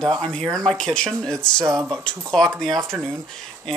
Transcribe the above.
I'm here in my kitchen. It's about 2 o'clock in the afternoon,